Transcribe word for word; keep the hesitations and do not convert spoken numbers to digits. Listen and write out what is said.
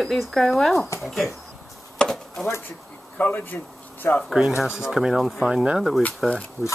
These grow well. Thank you. I went to college in South Wales. Greenhouse is coming on fine now that we've uh, we've.